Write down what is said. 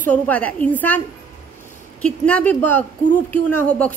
स्वरूप आता है। इंसान कितना भी कुरूप क्यों ना हो,